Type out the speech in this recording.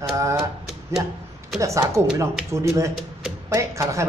เนี่ยเขาเรียกสากุ้งพี่น้อง สูตรนี้เลย เป๊ะ ข่าตะไคร้ใ